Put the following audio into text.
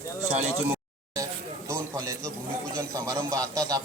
शाळेचे दोन खोल्याचं भूमिपूजन समारंभ आताच.